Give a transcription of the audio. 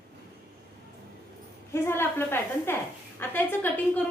हे झालं आपलं पॅटर्न तयार. आता याचं कटिंग करून.